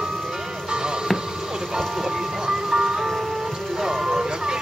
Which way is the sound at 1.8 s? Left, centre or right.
Centre.